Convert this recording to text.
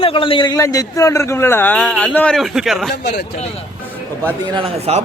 குழந்தைங்களுக்குலாம் இங்க இத்தனை இருக்கும்லடா, அந்த மாதிரி இருக்காரா. இப்போ பார்த்தீங்கன்னா நாங்கள்.